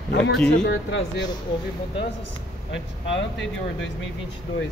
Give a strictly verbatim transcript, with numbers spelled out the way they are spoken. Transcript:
E aqui Amortecedor traseiro, houve mudanças. A anterior dois mil e vinte e dois.